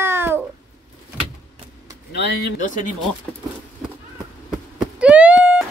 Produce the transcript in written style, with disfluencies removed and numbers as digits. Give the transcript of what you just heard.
No, not anymore.